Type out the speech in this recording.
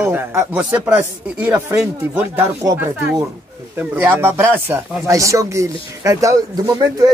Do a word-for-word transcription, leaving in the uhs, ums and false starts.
Você para ir à frente, vou lhe dar cobra de ouro. É a abraça, a Xongile. Então, do momento.